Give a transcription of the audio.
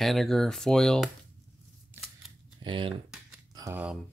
Haniger foil. And